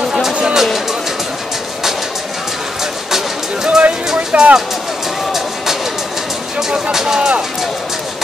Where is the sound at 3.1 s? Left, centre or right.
Centre.